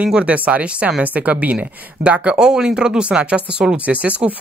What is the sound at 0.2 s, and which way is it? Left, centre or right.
A woman's voice, right.